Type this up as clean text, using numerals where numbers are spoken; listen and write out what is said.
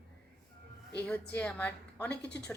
এই হচ্ছে আমার অনেক কিছু ছোট।